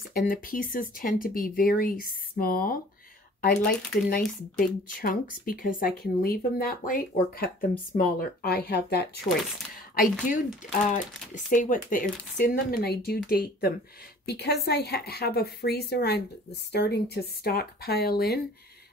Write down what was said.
And the pieces tend to be very small. I like the nice big chunks because I can leave them that way or cut them smaller. I have that choice. I do say what it's in them, and I do date them. Because I have a freezer, I'm starting to stockpile in.